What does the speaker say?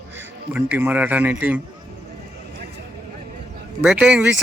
Bunty મરાઠાની team batting.